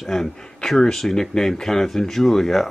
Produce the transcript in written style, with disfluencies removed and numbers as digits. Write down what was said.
And curiously nicknamed Kenneth and Julia.